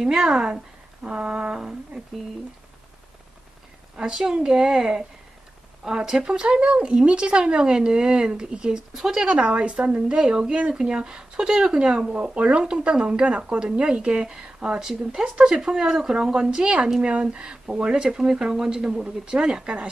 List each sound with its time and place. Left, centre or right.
0.0 s speech: centre
3.9 s speech: centre